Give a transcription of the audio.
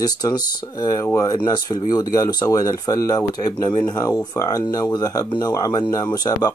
Resistance، والناس في البيوت قالوا سوينا الفلة وتعبنا منها وفعلنا وذهبنا وعملنا مسابقة.